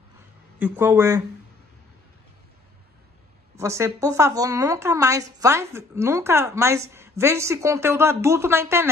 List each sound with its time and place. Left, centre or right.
0.6 s a woman's voice: centre
3.5 s a woman's voice: centre